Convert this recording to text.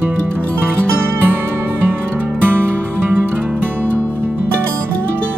(no speech)